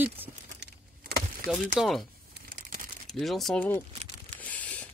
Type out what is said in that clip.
Vite. Perd du temps là. Les gens s'en vont.